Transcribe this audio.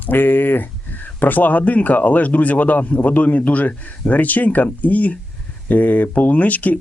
Пройшла годинка, але ж, друзі, вода в водоймі дуже гаряченька, і полунички.